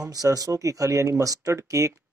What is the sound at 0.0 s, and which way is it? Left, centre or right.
Speech, right.